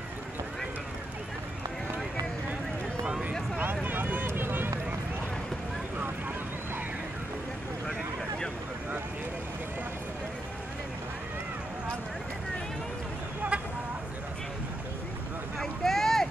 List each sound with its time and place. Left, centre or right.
3.1 s a sound: right
3.8 s vehicle: right
4.3 s run: right
13.5 s vehicle: centre
15.6 s boat: centre